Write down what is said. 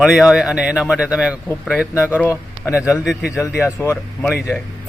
મળી આવે અને એના માટે તમે ખૂબ પ્રયત્ન કરો અને જલ્દીથી જલ્દી આ ચોર મળી જાય.